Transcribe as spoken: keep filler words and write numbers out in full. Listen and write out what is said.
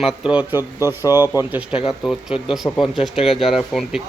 মাত্র চোদ্দোশো পঞ্চাশ টাকা। তো চোদ্দোশো পঞ্চাশ টাকা যারা ফোনটি।